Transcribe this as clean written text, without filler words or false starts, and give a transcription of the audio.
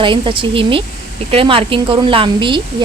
राहील तशी ही मी इकडे मार्किंग करून लांबी.